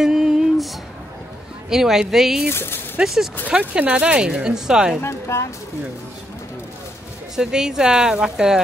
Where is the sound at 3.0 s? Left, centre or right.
Centre.